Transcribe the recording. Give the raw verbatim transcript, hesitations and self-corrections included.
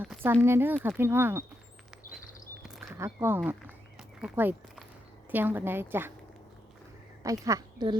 สั่นแน่เด้อค่ะพี่น้อง ขากล้อง บ่ค่อย เที่ยงบันไดจ้ะ ไปค่ะ เดิน